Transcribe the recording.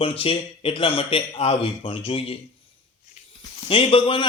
પણ છે, એટલા માટે આવવી પણ જોઈએ. અહીં ભગવાન.